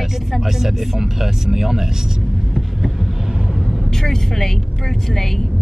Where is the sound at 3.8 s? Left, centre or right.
Centre.